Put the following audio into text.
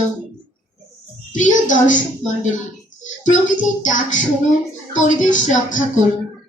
প্রিয় দর্শক মণ্ডলী, প্রকৃতির ডাক শুনুন, পরিবেশ রক্ষা করুন।